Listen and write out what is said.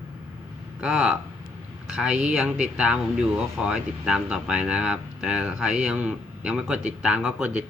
ก็ ใครที่ยังติดตามผมอยู่ก็ขอให้ติดตามต่อไปนะครับ แต่ใครที่ยังไม่กดติดตามก็กดติด